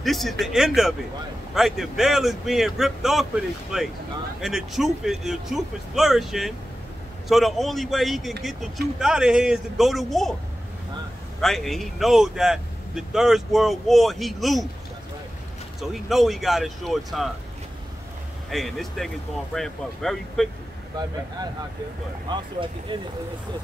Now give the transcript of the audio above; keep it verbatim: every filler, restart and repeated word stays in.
This is the end of it, right? The veil is being ripped off of this place, and the truth is the truth is flourishing. So the only way he can get the truth out of here is to go to war, right? And he knows that the Third World War, he lose. That's right. So he know he got a short time. Hey, and this thing is gonna ramp up very quickly. If I may add, Akim, also at the end, it, it says.